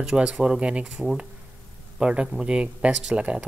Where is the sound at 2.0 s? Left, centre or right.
Centre.